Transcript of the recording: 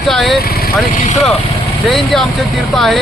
आहे. आणि तिसरं, जैन जे आमचे तीर्थ आहे.